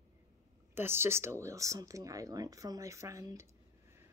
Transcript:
That's just a little something I learned from my friend.